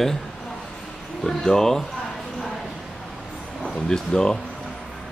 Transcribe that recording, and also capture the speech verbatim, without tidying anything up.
The door, from this door.